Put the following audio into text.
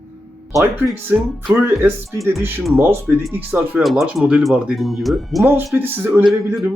HyperX'in Fury S Speed Edition mousepad'i X-Large veya Large modeli var dediğim gibi. Bu mousepad'i size önerebilirim.